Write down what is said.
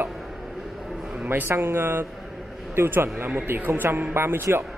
Máy xăng tiêu chuẩn là 1 tỷ 030 triệu.